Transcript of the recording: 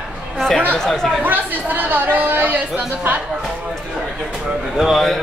Senere så er det sikkert. Hvordan syns dere det var å gjøre standup her? Det var